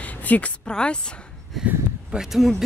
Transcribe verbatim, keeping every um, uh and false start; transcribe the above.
Фикс Прайс. Поэтому